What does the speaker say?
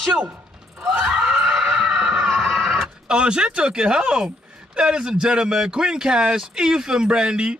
You. Oh, she took it home. Ladies and gentlemen, Queen Cash, Ethan Brandy.